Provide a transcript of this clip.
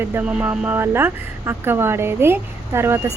పెద్దమ్మ మా అమ్మ వాళ్ళ అక్క వాడేది. తర్వాత.